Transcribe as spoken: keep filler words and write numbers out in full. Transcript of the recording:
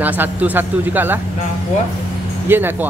Nak satu-satu jugalah. Nak kuah? Ya, nak kuah.